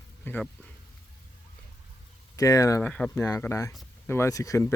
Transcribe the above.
นี่ครับ แก่แล้วล่ะครับหญ้าก็ได้ แต่ว่าสิขึ้นไป